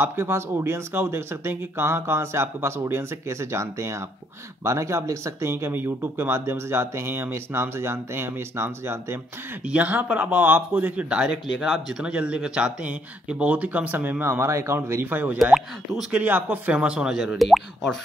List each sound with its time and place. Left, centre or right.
0.0 s speech: right
9.7 s speech: right
11.6 s speech: centre
12.0 s speech: centre
14.2 s speech: right
16.1 s speech: right
17.2 s speech: centre